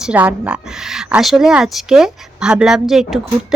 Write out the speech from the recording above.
রান্না। আসলে আজকে ভাবলাম যে একটু ঘুরতে।